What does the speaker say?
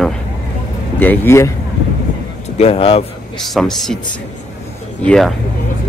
They're here to go have some seats. Yeah.